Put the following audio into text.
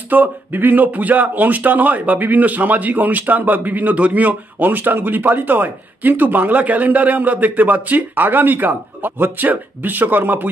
বিভিন্ন পূজা অনুষ্ঠান হয় বা বিভিন্ন সামাজিক অনুষ্ঠান বা বিভিন্ন ধর্মীয় অনুষ্ঠানগুলি পালিত হয়, কিন্তু বাংলা ক্যালেন্ডারে আমরা দেখতে পাচ্ছি আগামীকাল হচ্ছে বিশ্বকর্মা পূজা।